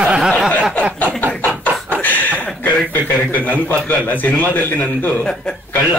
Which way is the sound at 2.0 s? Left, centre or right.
Left.